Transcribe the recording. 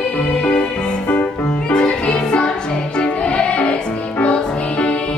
Winter keeps on changing to hit its people's needs.